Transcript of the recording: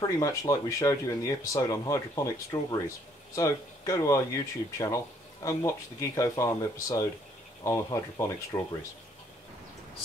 Pretty much like we showed you in the episode on hydroponic strawberries. So go to our YouTube channel and watch the Geekofarm episode on hydroponic strawberries.